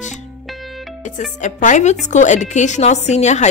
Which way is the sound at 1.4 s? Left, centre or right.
Left.